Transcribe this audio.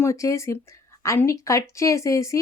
వచ్చేసి అన్నీ కట్ చేసేసి.